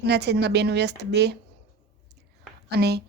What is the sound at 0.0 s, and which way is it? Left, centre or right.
Speech, right.